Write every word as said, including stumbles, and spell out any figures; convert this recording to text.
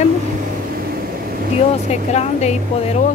Dios es grande y poderoso.